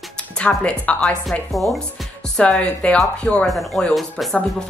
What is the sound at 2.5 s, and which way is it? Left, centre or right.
Speech, centre.